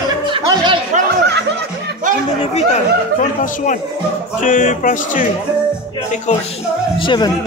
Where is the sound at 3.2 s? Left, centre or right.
Left.